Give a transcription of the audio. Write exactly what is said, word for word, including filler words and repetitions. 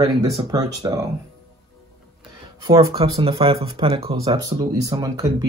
This approach though. Four of Cups and the Five of Pentacles. Absolutely, someone could be.